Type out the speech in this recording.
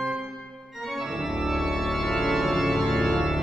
(no speech)